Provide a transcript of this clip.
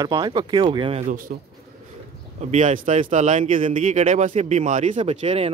4-5 पक्के हो गए हैं दोस्तों। अभी आहिस्ता आहिस्ता अल्लाह इनकी ज़िंदगी करे, बस ये बीमारी से बचे रहे।